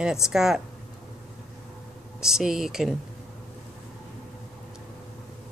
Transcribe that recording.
And it's got, see, you can